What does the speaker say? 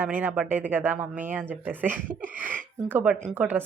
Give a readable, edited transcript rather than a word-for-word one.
నా బర్త్డేది కదా మమ్మీ అని చెప్పేసి ఇంకో డ్రెస్.